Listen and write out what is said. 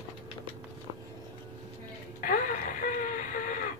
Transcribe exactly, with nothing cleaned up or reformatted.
Ah!